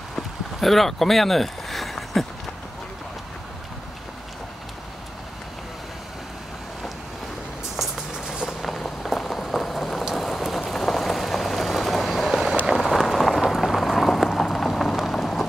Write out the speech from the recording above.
Det är bra, kom igen nu.